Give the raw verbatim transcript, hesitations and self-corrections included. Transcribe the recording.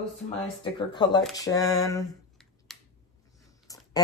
To my sticker collection.